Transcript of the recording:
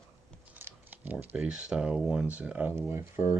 More base style ones out of the way first.